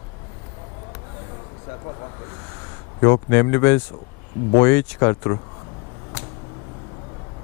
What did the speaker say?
Yok, nemli bez boyayı çıkartır o.